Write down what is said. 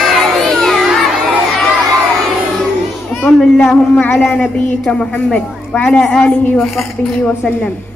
وصل اللهم على نبيك محمد وعلى آله وصحبه وسلم.